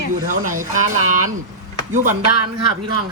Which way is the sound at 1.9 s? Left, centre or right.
Right.